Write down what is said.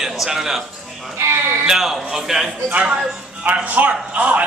I don't know. No, okay. It's harp. All right, harp. Oh, I